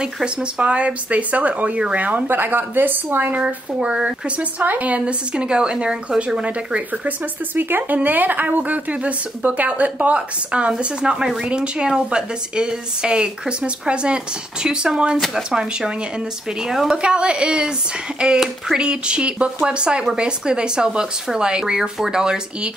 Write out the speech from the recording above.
Christmas vibes. They sell it all year round, but I got this liner for Christmas time, and this is gonna go in their enclosure when I decorate for Christmas this weekend. And then I will go through this book outlet box. This is not my reading channel, but this is a Christmas present to someone, so that's why I'm showing it in this video. Book Outlet is a pretty cheap book website where basically they sell books for like $3 or $4 each.